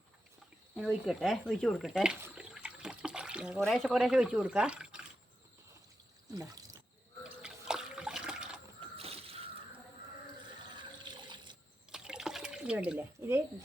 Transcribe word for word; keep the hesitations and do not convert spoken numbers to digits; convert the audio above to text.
ഞാൻ ഒഴിക്കട്ടെ, ഒഴിച്ച് കൊടുക്കട്ടെ. കുറേശ്ശെ കുറേശ്ശെ ഒഴിച്ച് കൊടുക്കാം. ഉണ്ടോ? ഇത് കണ്ടില്ലേ, ഇത്.